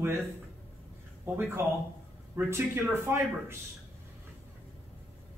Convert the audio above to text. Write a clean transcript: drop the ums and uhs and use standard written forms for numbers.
With what we call reticular fibers.